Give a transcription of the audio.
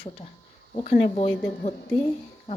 ওখানে বইতে ভর্তি।